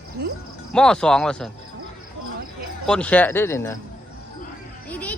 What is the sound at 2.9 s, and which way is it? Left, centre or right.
Speech, centre.